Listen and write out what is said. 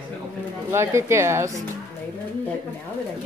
Like a guest.